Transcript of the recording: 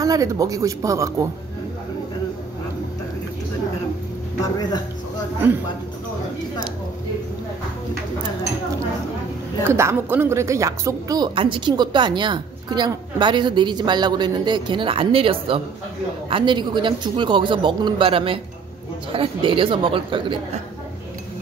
하나라도 먹이고 싶어갖고. 마루에다 쏟아지고 아주 뜨거워서 그 나무꾼은 그러니까 약속도 안 지킨 것도 아니야. 그냥 말에서 내리지 말라고 그랬는데 걔는 안 내렸어. 안 내리고 그냥 죽을 거기서 먹는 바람에 차라리 내려서 먹을 걸 그랬다.